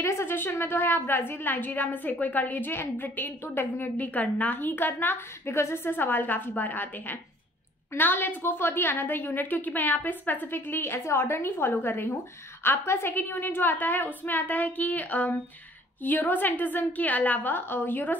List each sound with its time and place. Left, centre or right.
0.0 s a woman's voice: left